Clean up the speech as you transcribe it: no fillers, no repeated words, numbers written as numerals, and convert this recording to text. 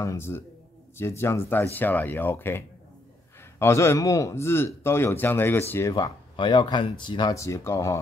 子，直接这样子带下来也 OK。好，所以木日都有这样的一个写法，啊，要看其他结构哈。